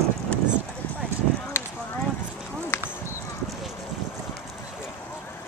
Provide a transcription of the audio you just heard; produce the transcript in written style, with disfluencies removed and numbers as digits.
What is going on with his punks?